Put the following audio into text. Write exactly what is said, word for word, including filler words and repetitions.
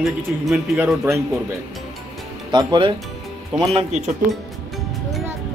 কিছু human ফিগারও drawing করবে। তারপরে তোমার নাম কি ছোট্টু?